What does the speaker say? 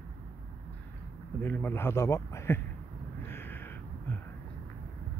هذه من الهضبه.